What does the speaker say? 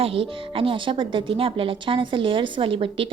आहे आणि अशा पद्धतीने आपल्याला छान असं लेयर्सवाली बट्टी.